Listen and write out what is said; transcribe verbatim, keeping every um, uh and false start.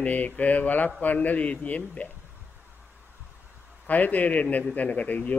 එක වළක්වන්න ලේසියෙන් බෑ. කය තේරෙන්නේ නැති තැනකට ගියොත්.